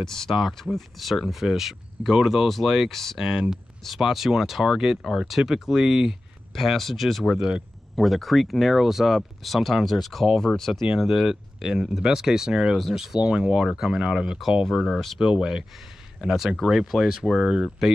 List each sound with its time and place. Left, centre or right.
0.0 s speech: centre
2.9 s speech: centre
3.2 s speech: centre
6.5 s speech: centre
10.4 s speech: centre
11.2 s speech: centre
13.3 s speech: right
13.7 s speech: centre
13.9 s speech: right
14.6 s speech: centre
15.1 s speech: centre
16.2 s speech: centre